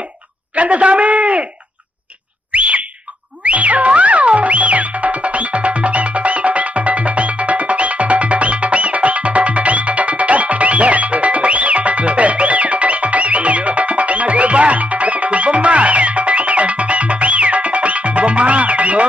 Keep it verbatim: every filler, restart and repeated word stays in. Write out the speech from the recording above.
கந்தசாமி. என்ன கேளுப்பா? சுப்பம்மா, சுப்பம்மா, ஐயோ.